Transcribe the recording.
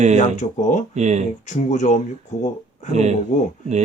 양쪽 거 예. 중고저음 그거 하는 거고. 네.